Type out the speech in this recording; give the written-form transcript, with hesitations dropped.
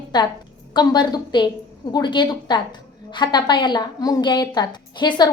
दुखतात, कंबर दुखते, गुडघे दुखतात, हातापायाला मुंग्या येतात. हे सर्व.